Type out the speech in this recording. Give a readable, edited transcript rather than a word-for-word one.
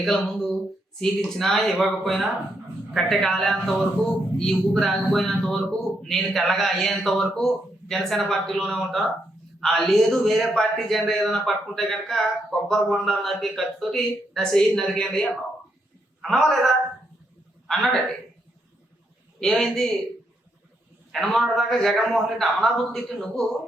ఎన్నికల ముందు సీట్ ఇచ్చినా ఇవ్వకపోయినా కట్టె కాలేంత వరకు, ఈ ఊపిరి ఆగిపోయినంత వరకు, నేను తెల్లగా అయ్యేంత వరకు జనసేన పార్టీలోనే ఉంటాను. లేదు వేరే పార్టీ జెండా ఏదైనా పట్టుకుంటే కనుక కొబ్బరి బొండాలు నరికే కత్తితోటి నా చెయ్యి నరికేయండి అన్నావు. అన్నావా లేదా? అన్నాడండి. ఏమైంది? నిన్న దాకా జగన్మోహన్ రెడ్డి అమలాబుద్ధి తిట్టి నువ్వు.